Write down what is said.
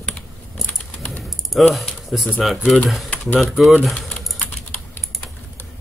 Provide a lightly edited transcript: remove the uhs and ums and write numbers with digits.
Ugh, this is not good. Not good.